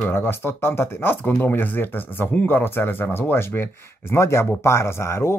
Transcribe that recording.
Fölragasztottam, tehát én azt gondolom, hogy ezért ez a Hungarocell ezen az OSB-n, ez nagyjából párazáró.